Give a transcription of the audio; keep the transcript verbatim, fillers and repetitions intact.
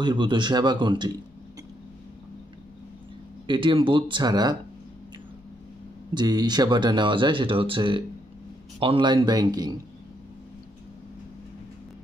বহির্ভূত সেবা কোনটি? এটিএম বুথ ছাড়া যে সেবাটা নেওয়া যায় সেটা হচ্ছে অনলাইন ব্যাংকিং।